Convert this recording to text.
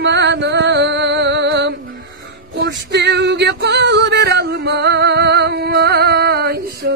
Арманым, қош деуге қол бере алмай.